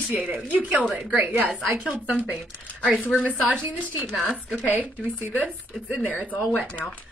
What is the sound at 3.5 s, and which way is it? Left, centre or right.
Speech, left.